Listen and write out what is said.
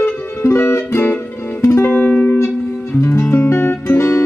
(no speech)